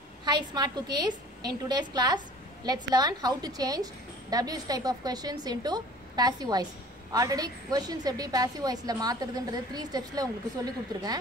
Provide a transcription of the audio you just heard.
Hi Smart Cookies, in today's class, let's learn how to change WH type of questions into passive voice. Already questions எப்படி passive voiceல மாத்துறதுன்றது 3 stepsல உங்களுக்கு சொல்லி கொடுத்துருக்கேன்.